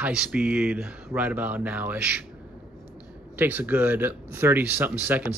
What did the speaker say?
High speed, right about now-ish. Takes a good 30-something seconds.